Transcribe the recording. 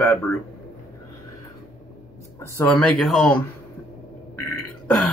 Bad brew. So I make it home.